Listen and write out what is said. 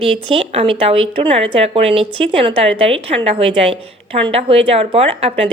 দিয়েছি, আমি তাও একটু নাড়াচাড়া করে নিচ্ছি যেন তাড়াতাড়ি ঠান্ডা হয়ে যায়। ঠান্ডা হয়ে যাওয়ার পর আপনাদের।